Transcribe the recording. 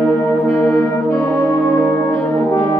(no speech)